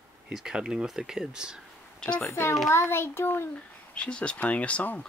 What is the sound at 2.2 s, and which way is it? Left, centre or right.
A child's voice, left.